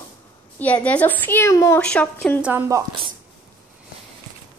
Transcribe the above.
Yeah, there's a few more Shopkins unbox.